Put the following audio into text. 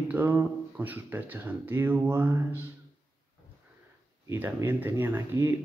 Con sus perchas antiguas. Y también tenían aquí